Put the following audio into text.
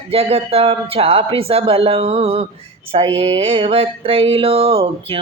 జగతాం చాపి సబలం స ఏవ త్రైలోక్యం.